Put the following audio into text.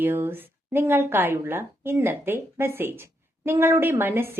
നിങ്ങൾക്കായുള്ള ഇന്നത്തെ മെസ്സേജ്: നിങ്ങളുടെ മനസ്സിൽ.